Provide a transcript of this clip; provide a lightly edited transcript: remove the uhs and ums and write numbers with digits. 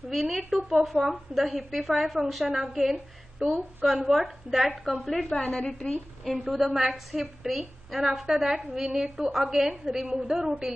We need to perform the heapify function again to convert that complete binary tree into the max heap tree, and after that we need to again remove the root